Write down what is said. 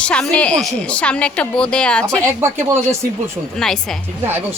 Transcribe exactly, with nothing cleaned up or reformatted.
সামনে Simple সুন্দর। সামনে একটা বোদে আছে। আপা, এক বাক্যে বলা যায় সিম্পল সুন্দর। নাইস, হ্যাঁ। ঠিক না? এবং।